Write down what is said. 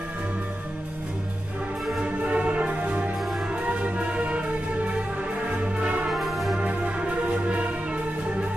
(no speech)